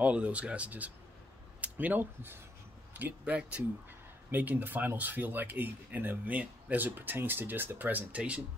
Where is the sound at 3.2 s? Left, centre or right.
Centre.